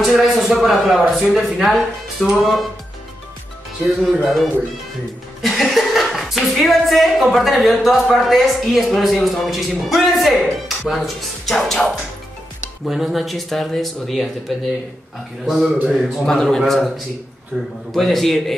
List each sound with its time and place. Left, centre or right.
0.0 s a man's voice: centre
2.2 s music: centre
4.0 s speech: centre
16.3 s speech: centre
17.5 s a man's voice: centre
17.9 s speech: centre